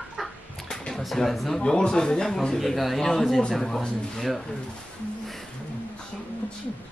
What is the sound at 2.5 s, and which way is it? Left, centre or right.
A man's voice, centre.